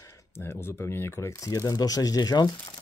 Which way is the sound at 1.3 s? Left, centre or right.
Left.